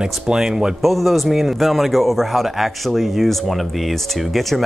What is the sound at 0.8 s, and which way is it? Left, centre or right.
A man's voice, centre.